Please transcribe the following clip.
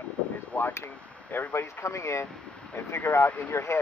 Is watching everybody's coming in and figure out in your head.